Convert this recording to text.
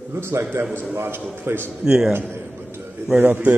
It looks like that was a logical place of departure there, but right up there.